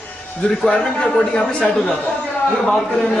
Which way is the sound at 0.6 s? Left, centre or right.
Centre.